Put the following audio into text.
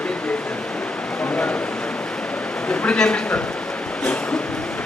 ఎప్పుడు చేపిస్తారు?